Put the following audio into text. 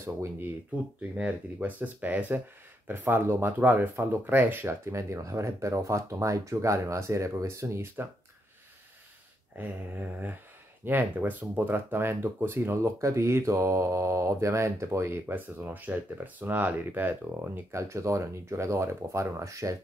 Quindi tutti i meriti di queste spese per farlo maturare, per farlo crescere, altrimenti non l'avrebbero fatto mai giocare in una serie professionista. Niente, questo è un po' trattamento così, non l'ho capito. Ovviamente poi queste sono scelte personali, ripeto, ogni calciatore, ogni giocatore può fare una scelta.